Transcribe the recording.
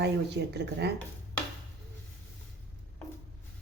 காய வச்சு எடுத்துருக்கிறேன்.